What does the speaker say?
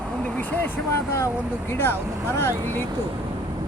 ಒಂದು ವಿಶೇಷವಾದ ಒಂದು ಗಿಡ, ಒಂದು ಮರ ಇಲ್ಲಿತ್ತು.